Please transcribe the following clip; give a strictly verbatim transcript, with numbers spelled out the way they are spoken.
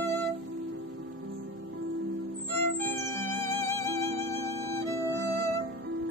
(no speech)